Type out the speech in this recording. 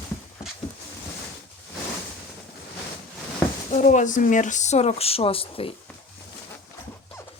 Розмір 46.